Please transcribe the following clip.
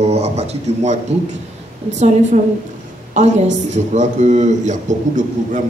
À partir du mois d'août, And starting from August, je crois qu'il y a beaucoup de programmes.